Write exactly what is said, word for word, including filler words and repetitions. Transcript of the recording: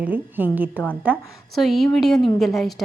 ಹೇಳಿ ಹೆಂಗಿತ್ತು ಅಂತ. ಸೊ ಈ ವಿಡಿಯೋ ನಿಮಗೆಲ್ಲ ಇಷ್ಟ.